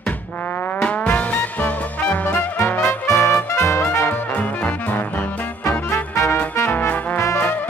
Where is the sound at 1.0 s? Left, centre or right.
Left.